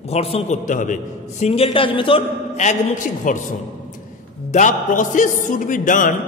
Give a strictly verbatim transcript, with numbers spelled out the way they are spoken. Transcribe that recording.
ঘর্ষণ করতে হবে। Single touch method, একমুখী ঘর্ষণ। The process should be done.